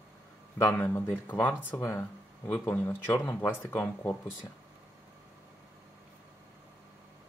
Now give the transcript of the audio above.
Данная модель кварцевая, выполнена в черном пластиковом корпусе.